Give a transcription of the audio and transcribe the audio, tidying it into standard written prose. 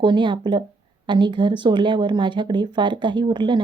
कोणी आपलं? आणि घर सोडल्यावर माझ्याकडे फार काही उरलं नाही.